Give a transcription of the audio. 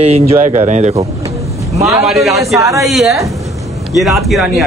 Enjoy कर रहे हैं। देखो ये हमारी रात की सारा ही है, ये रात की रानी।